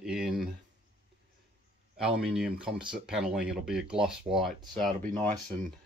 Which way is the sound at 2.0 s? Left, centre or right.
Centre.